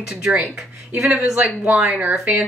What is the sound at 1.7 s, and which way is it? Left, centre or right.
Speech, right.